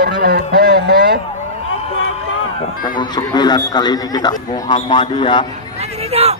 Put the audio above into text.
Punggung 9 kali ini kita Muhammadiyah.